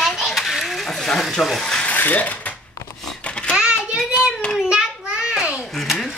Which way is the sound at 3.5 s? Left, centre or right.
Centre.